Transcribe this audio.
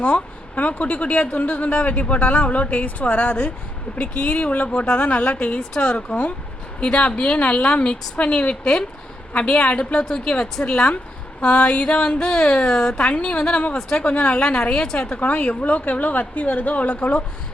நம்ம குட்டி குட்டியாக துண்டு துண்டாக வெட்டி போட்டாலும் அவ்வளோ டேஸ்ட் வராது. இப்படி கீறி உள்ளே போட்டால் தான் நல்லா டேஸ்ட்டாக இருக்கும். இதை அப்படியே நல்லா மிக்ஸ் பண்ணி விட்டு அப்படியே அடுப்பில் தூக்கி வச்சிடலாம். இதை வந்து தண்ணி வந்து நம்ம ஃபஸ்ட்டே கொஞ்சம் நல்லா நிறைய சேர்த்துக்கணும். எவ்வளோக்கு எவ்வளோ வற்றி வருதோ அவ்வளோக்கு எவ்வளோ.